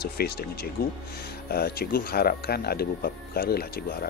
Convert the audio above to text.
To face dengan cikgu. Cikgu harapkan ada beberapa perkara lah cikgu harap.